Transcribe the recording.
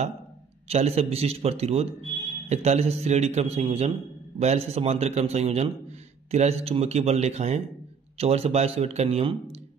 40 है विशिष्ट प्रतिरोध, 41 है श्रेणी क्रम संयोजन, 42 है समांतर क्रम संयोजन, 43 है चुंबकीय बल रेखाएं, 44 है बायो-सावर्ट का नियम।